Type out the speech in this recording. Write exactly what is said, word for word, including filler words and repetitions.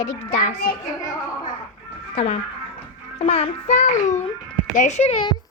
Gidersiniz. Tamam. Tamam, sağ olun. Görüşürüz.